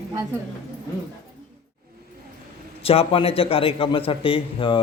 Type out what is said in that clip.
चहा पाण्याच्या कार्यक्रमासाठी.